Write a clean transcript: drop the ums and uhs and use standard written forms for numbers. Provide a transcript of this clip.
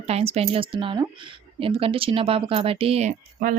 Time spend చేస్తున్నాను. ఎందుకంటే చిన్న బాబు కాబట్టి వాళ్ళ.